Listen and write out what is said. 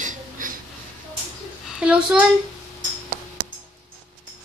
Hello, son.